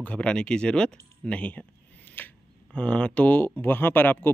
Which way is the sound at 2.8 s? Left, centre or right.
Left.